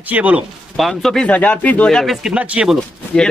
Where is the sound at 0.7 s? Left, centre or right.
Centre.